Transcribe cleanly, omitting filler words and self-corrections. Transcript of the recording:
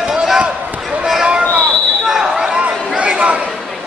Pull it out. Pull that arm out.